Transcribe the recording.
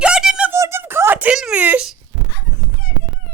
Gördün mü, vurdum, katilmiş.